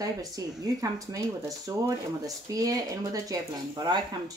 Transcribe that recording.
David said, "You come to me with a sword and with a spear and with a javelin, but I come to